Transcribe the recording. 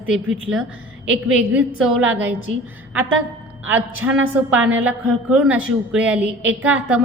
ते पिठलं एक वेगळीच चव लागायची. आता छान असं पाण्याला खळखळून अशी उकळी आली. एका हातामध्ये.